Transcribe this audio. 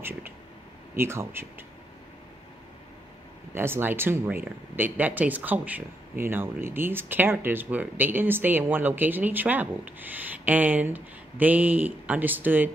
You're cultured. That's like Tomb Raider. That takes culture. You know, these characters they didn't stay in one location. They traveled. And they understood.